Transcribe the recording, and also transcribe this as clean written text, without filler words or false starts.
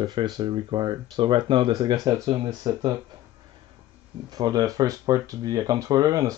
Interface required. So right now the Sega Saturn is set up for the first port to be a controller and the